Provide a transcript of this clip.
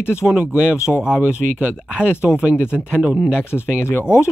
This one with grain of salt, obviously, because I just don't think this Nintendo Nexus thing is real. Also,